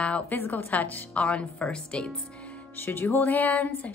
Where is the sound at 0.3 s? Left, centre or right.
Left.